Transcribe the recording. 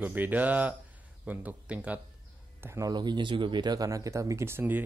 Beda, untuk tingkat teknologinya juga beda karena kita bikin sendiri.